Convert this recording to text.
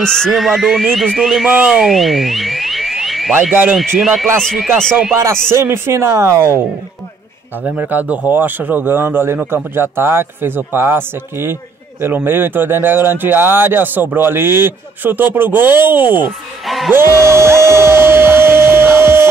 Em cima do Unidos do Limão. Vai garantindo a classificação para a semifinal. Lá vem o Mercado do Rocha jogando ali no campo de ataque. Fez o passe aqui pelo meio, entrou dentro da grande área, sobrou ali, chutou pro gol. Gol!